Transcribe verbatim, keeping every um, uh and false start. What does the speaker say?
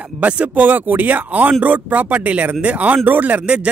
Bus போகக்கூடிய on road ப்ராப்பர்ட்டியிலேருந்து on ரோட்லேருந்து.